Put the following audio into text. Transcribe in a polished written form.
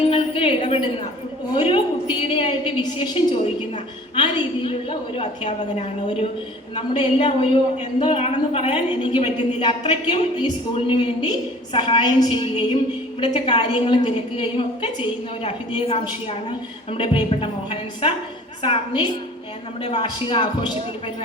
കാര്യങ്ങൾക്ക് ഇടപെടുന്ന, ഓരോ കുട്ടിയുടെയായിട്ട് വിശേഷം ചോദിക്കുന്ന ആ രീതിയിലുള്ള ഒരു അധ്യാപകനാണ്. ഒരു നമ്മുടെ എല്ലാം ഒരു എന്താണെന്ന് പറയാൻ എനിക്ക് പറ്റുന്നില്ല, അത്രയ്ക്കും ഈ സ്കൂളിന് വേണ്ടി സഹായം ചെയ്യുകയും ഇവിടുത്തെ കാര്യങ്ങൾ തിരക്കുകയും ഒക്കെ ചെയ്യുന്ന ഒരു അഭ്യുദയകാംക്ഷിയാണ് നമ്മുടെ പ്രിയപ്പെട്ട മോഹനൻ സാർ. സാറിനെ നമ്മുടെ വാർഷിക ആഘോഷത്തിൽ പരിപാടി.